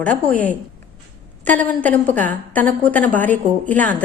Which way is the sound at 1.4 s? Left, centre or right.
Centre.